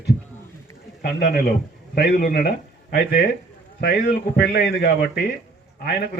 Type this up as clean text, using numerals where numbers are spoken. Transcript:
తండానేలో సైదులు ఉన్నాడా? అయితే సైదులకు పెళ్ళయింది కాబట్టి ఆయనకు.